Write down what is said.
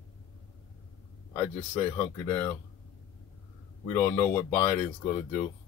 I just say hunker down. We don't know what Biden's going to do.